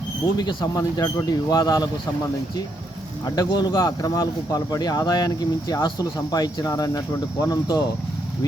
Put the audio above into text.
భూమికి సంబంధించినటువంటి వివాదాలకు సంబంధించి అడ్డగోలుగా అక్రమాలకు పాల్పడి ఆదాయానికి మించి ఆస్తులు సంపాదించినారన్నటువంటి కోణంతో.